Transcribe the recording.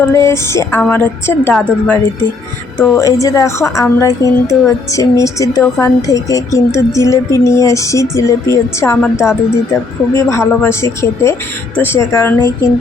চলে এসেছি আমার হচ্ছে দাদুর বাড়িতে। তো এই যে দেখো, আমরা কিন্তু হচ্ছে মিষ্টির দোকান থেকে কিন্তু জিলেপি নিয়ে এসেছি। জিলেপি হচ্ছে আমার দাদু দিদা খুবই ভালোবাসে খেতে, তো সে কারণেই কিন্তু।